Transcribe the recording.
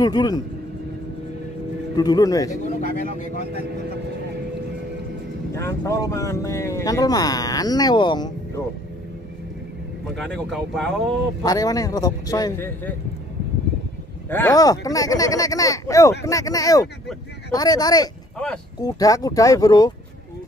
Dulun. Dulun wis. Ngono gak melok nggih konten tetep. Nyantol maneh. Nyantol maneh wong. Lho. Mangkane kok gak obah-obah. Tarik maneh rada soe. Sik, sik. Oh, kena kena kena kena. Yo, kena kena yo. Tarik tarik. Awas. Kuda-kudae, Bro.